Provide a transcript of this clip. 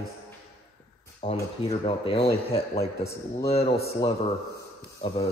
On the Peterbilt, they only hit like this little sliver of a